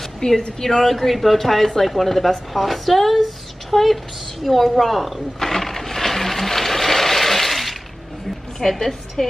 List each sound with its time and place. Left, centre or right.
0.2 s a woman's voice: left
0.6 s a woman's voice: centre
5.4 s a sound: centre
8.6 s a woman's voice: centre